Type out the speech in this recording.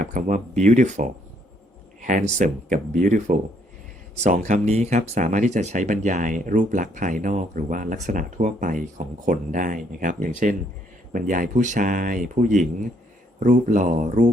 คำว่า beautiful handsome กับ beautiful สองคำนี้ครับสามารถที่จะใช้บรรยายรูปลักษณ์ภายนอก หรือว่าลักษณะทั่วไปของคนได้นะครับ อย่างเช่น บรรยายผู้ชาย ผู้หญิง รูปหล่อรูป